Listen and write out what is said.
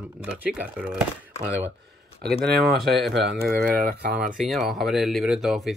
dos chicas, pero bueno, da igual. Aquí tenemos, espera, antes de ver a las calamarciñas, vamos a ver el libreto oficial.